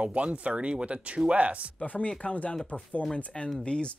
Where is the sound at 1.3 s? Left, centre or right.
Right.